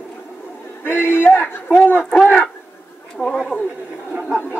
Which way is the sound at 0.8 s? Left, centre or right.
Left.